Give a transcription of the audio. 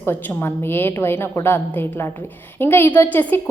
మనం ఏటివైనా కూడా అంతే ఇట్లాంటివి. ఇంకా ఇది వచ్చేసి.